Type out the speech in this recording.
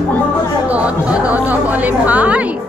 দ দ দ বলে ভাই।